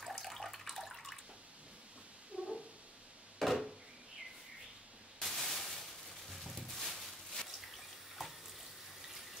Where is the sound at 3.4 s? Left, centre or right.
Centre.